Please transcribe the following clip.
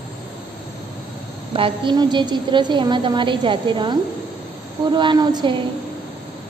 બાકીનું જે ચિત્ર છે એમાં તમારે જાતે રંગ પૂરવાનો છે.